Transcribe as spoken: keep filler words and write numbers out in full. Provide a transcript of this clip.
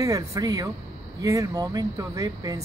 Llega el frío y es el momento de pensar.